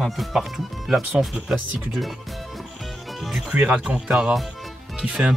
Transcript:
Un peu partout, l'absence de plastique dur, du cuir Alcantara qui fait un